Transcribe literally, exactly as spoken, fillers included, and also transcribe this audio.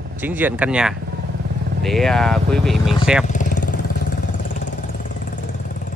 Chính diện căn nhà để quý vị mình xem.